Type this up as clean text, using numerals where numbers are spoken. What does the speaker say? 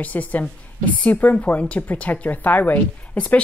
System is super important to protect your thyroid, especially.